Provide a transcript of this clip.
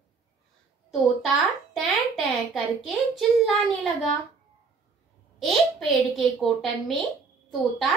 तोता time time करके चिल्लाने लगा। एक पेड़ के कोटर में तोता।